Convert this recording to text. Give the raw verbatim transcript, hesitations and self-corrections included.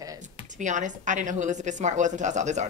To be honest, I didn't know who Elizabeth Smart was until I saw this article.